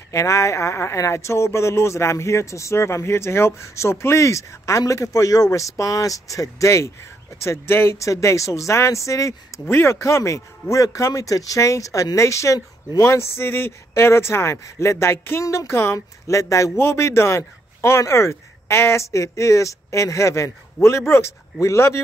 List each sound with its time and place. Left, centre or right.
0.1 s speech: left